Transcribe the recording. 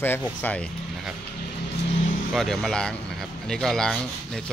แฟหกใส่นะครับ ก็เดี๋ยวมาล้างนะครับ อันนี้ก็ล้างในส่วน